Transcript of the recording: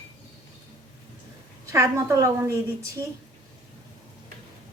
স্বাদ মতো লবণ দিয়ে দিচ্ছি।